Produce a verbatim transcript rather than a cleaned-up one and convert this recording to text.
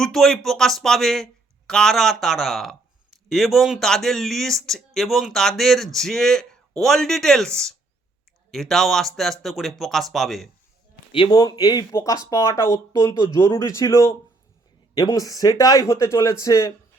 দ্রুতই প্রকাশ পাবে কারা তারা এবং তাদের লিস্ট এবং তাদের যে অল ডিটেলস, এটাও আস্তে আস্তে করে প্রকাশ পাবে। এবং এই প্রকাশ পাওয়াটা অত্যন্ত জরুরি ছিল এবং সেটাই হতে চলেছে।